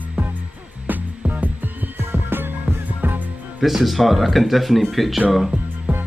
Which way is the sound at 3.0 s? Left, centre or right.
Right.